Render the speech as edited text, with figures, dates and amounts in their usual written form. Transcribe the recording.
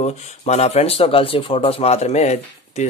మన ఫ్రెండ్స్తో కలిసి ఫొటోస్ మాత్రమే.